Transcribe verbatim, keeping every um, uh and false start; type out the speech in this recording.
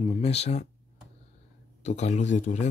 Μέσα το καλώδιο του.